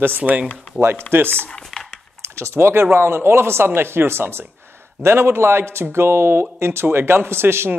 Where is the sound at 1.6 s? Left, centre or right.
Centre.